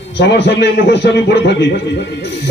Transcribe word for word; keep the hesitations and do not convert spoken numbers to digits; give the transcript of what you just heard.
সবার সামনে এই মুখোশটা আমি পরে থাকি।